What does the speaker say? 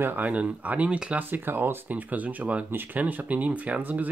Einen Anime-Klassiker aus, den ich persönlich aber nicht kenne. Ich habe den nie im Fernsehen gesehen.